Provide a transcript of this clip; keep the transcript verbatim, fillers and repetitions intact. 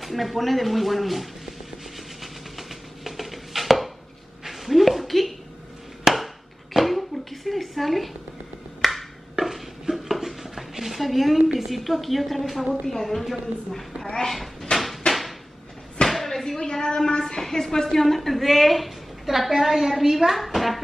Me pone de muy buen humor. Bueno, ¿por qué? ¿Por qué digo? ¿Por qué se le sale? Ya está bien limpiecito. Aquí otra vez hago tiradero yo misma. Ay. Sí, pero les digo, ya nada más es cuestión de trapear ahí arriba. Trapear.